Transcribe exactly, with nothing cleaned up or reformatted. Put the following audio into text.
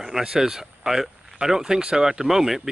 And I says, I, I don't think so at the moment.